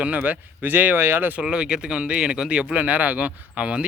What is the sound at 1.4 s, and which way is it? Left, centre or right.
Speech, centre.